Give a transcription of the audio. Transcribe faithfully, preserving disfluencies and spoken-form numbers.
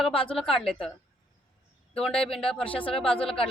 सगळं बाजूला काढले तर धोंडे बिंड फरशा सगळं बाजूला काढलं.